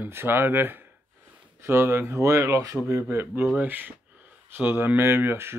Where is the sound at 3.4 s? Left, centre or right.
Right.